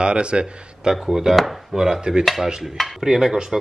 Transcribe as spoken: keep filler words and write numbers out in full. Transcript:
Zareze, tako da morate biti pažljivi. Prije nego što